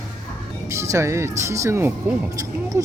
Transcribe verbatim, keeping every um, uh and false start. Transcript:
피자에 치즈는 없고 전부.